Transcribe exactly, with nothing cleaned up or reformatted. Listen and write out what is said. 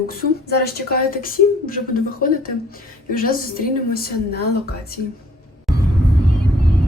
Люксу. Зараз чекаю таксі, вже буду виходити і вже зустрінемося на локації.